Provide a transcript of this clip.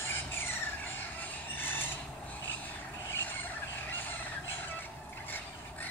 (no speech)